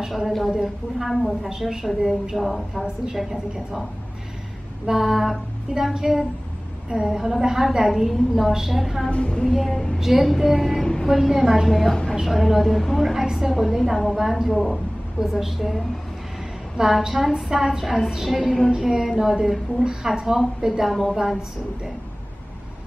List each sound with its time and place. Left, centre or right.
0.1 s a woman's voice: centre
1.5 s a woman's voice: centre
2.8 s a woman's voice: centre
4.8 s a woman's voice: centre
9.1 s speech: centre
9.5 s child singing: centre
9.9 s a woman's voice: centre
18.7 s a woman's voice: centre